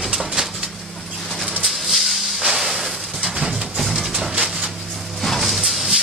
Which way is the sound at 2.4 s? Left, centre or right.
Centre.